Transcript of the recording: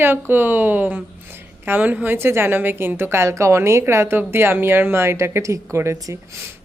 এরকম কেমন হয়েছে জানাবে কিন্তু। কালকে অনেক রাত অবধি আমি আর মা এটাকে ঠিক করেছি।